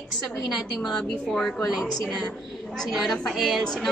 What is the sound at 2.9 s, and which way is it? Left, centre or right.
A woman's voice, centre.